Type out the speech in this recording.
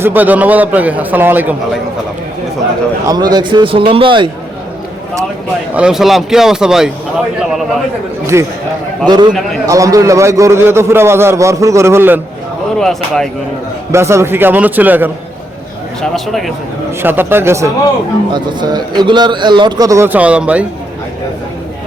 ইউসুফ ভাই, ধন্যবাদ আপনাকে। আসসালামু আলাইকুম। ওয়ালাইকুম সালাম। আমরা দেখছি সুলতান ভাই। ওয়ালাইকুম সালাম, কি অবস্থা ভাই? জি, গরু আলহামদুলিল্লাহ ভাই, গরু দিয়ে তো পুরো বাজার ভরপুর করে ফেললেন। গরু আছে ভাই, গরু। বেচা বিক্রি কেমন হচ্ছিল এখন? 700 টাকা গেছে। 7-8 টাকা গেছে। আচ্ছা, এগুলার লট কত করে চাওয়া দাম ভাই?